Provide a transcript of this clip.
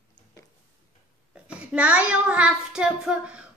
Now you'll have to put